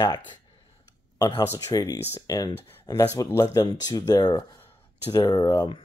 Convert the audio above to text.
On House Atreides, and that's what led them to their